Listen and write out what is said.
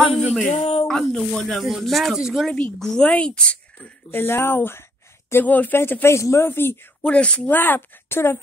I'm the man. I'm the one that runs this match is gonna be great. And now they're going face to face. Murphy with a slap to the